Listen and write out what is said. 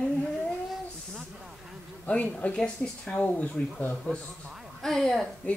I mean, I guess this tower was repurposed. Oh yeah.